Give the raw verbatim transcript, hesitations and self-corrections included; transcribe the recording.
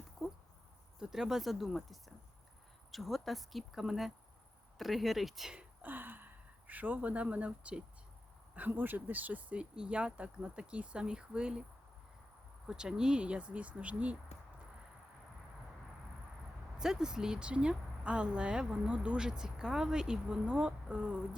То треба задуматися, чого та скіпка мене тригерить, що вона мене вчить. А може, десь щось і я так на такій самій хвилі. Хоча ні, я, звісно ж, ні. Це дослідження, але воно дуже цікаве і воно е,